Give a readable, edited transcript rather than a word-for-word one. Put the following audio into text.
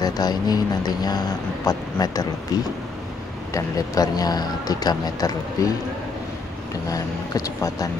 Kereta ini nantinya 4 meter lebih dan lebarnya 3 meter lebih dengan kecepatan.